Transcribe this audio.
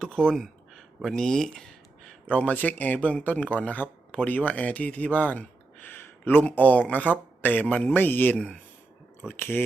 ทุกคน วันนี้ เรามาเช็คแอร์เบื้องต้นก่อนนะครับ พอดีว่าแอร์ที่บ้าน ลมออกนะครับ แต่มันไม่เย็น โอเค